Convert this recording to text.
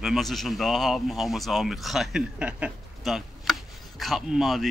Wenn wir sie schon da haben, hauen wir sie auch mit rein. Da kappen wir